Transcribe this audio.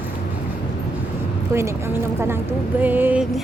Pwede uminom ka ng tubig.